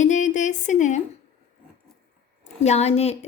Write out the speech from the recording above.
NED'sini yani.